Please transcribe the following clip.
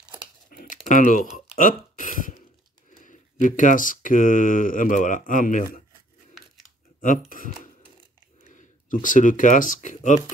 Alors, hop. Le casque, ah bah voilà, ah merde. Hop. Donc c'est le casque, hop.